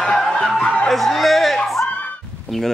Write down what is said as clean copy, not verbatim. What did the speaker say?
It's lit! I'm going